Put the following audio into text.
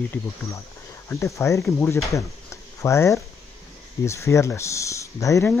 నీటి బొట్టులాగా. అంటే ఫైర్కి మూడు చెప్పాను. Fire is fearless, ధైర్యంగా.